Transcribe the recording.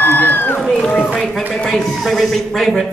You did. Let me rephrase.